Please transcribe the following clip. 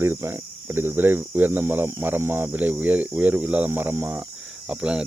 சொல்லியிருப்பேன். பட் இது விலை உயர்ந்த மரமாக, விலை உயர்வு இல்லாத மரமாக அப்படிலாம் எனக்கு.